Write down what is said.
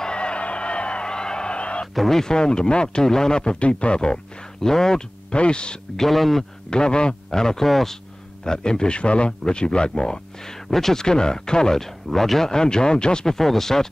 The reformed Mark II lineup of Deep Purple. Lord, Paice, Gillan, Glover, and of course, that impish fella, Ritchie Blackmore. Richard Skinner, Collard, Roger and John just before the set.